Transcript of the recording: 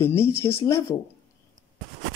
Beneath his level.